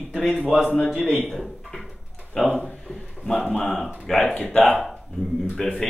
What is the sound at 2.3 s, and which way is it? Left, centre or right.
Speech, centre.